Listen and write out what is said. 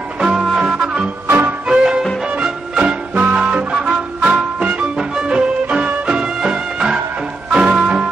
(no speech)